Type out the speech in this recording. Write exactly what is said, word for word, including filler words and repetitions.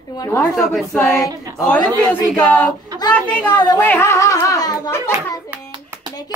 In one open sleigh, o'er the fields we go, laughing all the way, ha ha ha.